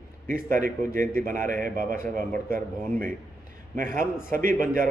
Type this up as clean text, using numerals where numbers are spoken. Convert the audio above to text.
20 तारीख को जयंती मना रहे हैं बाबा साहेब अम्बेडकर भवन में। मैं हम सभी बंजारों।